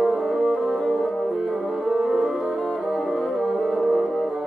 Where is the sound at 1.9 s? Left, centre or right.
Centre.